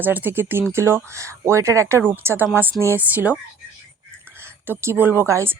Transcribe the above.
বাজার থেকে 3 কিলো ওয়েটের একটা রূপচাঁদা মাছ নিয়ে এসেছিলো। তো কি বলবো গাইস,